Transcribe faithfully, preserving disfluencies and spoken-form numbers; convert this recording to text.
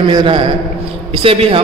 मिल रहा है, इसे भी हम।